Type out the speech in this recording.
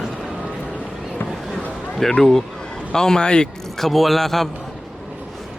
เดี๋ยวดู เอามาอีกขบวนแล้วครับ